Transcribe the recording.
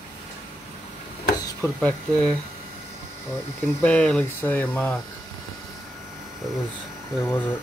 Let's just put it back there. Right, you can barely see a mark. That was, where was it?